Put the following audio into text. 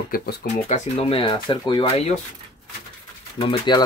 Porque pues como casi no me acerco yo a ellos, no metía la